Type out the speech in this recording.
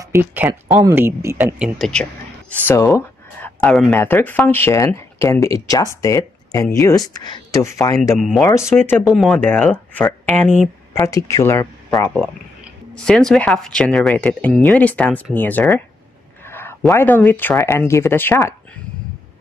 P can only be an integer. So, our metric function can be adjusted and used to find the more suitable model for any particular problem. Since we have generated a new distance measure, why don't we try and give it a shot?